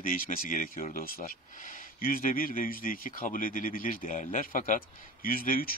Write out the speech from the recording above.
Değişmesi gerekiyor dostlar. %1 ve %2 kabul edilebilir değerler fakat %3